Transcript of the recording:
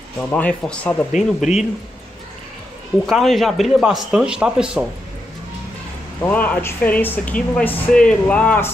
Então dá uma reforçada bem no brilho. O carro já brilha bastante, tá, pessoal? Então a diferença aqui não vai ser lá.